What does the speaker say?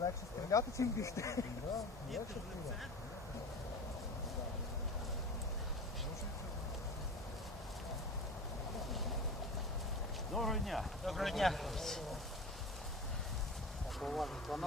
Легше стріляти, чим бігти. Доброго дня. Доброго дня, хлопці.